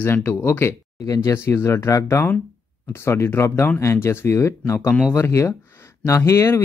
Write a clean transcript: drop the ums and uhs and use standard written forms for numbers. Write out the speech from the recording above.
Season 2. Okay, you can just use the drop down and just view it. Now come over here. Now here